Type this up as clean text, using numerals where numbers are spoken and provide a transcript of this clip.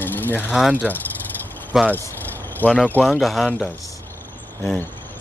Ni hunter basi, wanakuanga hunters.